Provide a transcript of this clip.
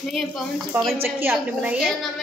पवन चक्की आपने बनाई है।